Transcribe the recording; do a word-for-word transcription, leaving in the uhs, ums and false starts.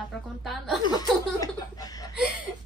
Dá pra contar, não.